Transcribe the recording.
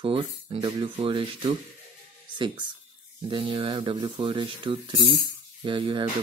4 and W4 raised to 6. Then you have W4 raised to 3, here you have.